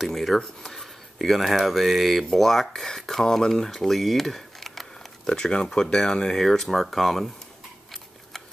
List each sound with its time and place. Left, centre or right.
0.0 s a sound: centre
0.4 s speech: centre
1.2 s speech: centre
5.3 s speech: centre